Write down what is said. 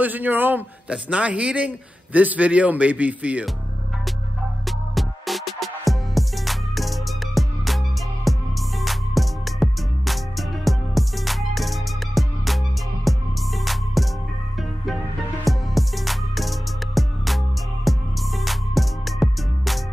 In your home that's not heating, this video may be for you.